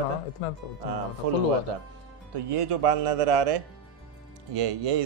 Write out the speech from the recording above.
हाँ, इतना फुल हुआ था। तो ये जो बाल नज़र आ रहे हैं ये।